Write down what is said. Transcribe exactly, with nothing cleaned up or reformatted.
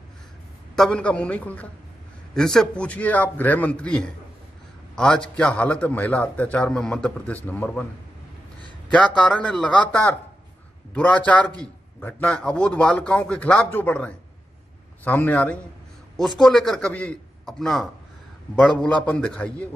तब इनका मुंह नहीं खुलता। इनसे पूछिए, आप गृह मंत्री हैं, आज क्या हालत है महिला अत्याचार में? मध्य प्रदेश नंबर वन है। क्या कारण है लगातार दुराचार की घटनाएं अबोध बालिकाओं के खिलाफ जो बढ़ रहे हैं, सामने आ रही हैं, उसको लेकर कभी अपना बड़बोलापन दिखाइए।